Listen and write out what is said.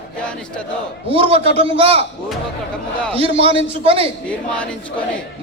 నిష్టతో పూర్వకటముగా తీర్మానించుకొని.